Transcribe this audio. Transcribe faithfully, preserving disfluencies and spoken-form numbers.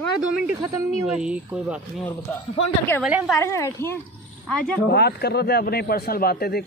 तुम्हारे दो मिनट खत्म नहीं हुए। भाई कोई बात नहीं, और बता। फोन करके बोले हम पार्क में बैठे हैं, आजा। बात कर रहे थे, अपनी पर्सनल बातें थी।